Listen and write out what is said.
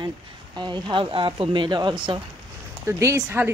I have a pomelo also. Today is holiday.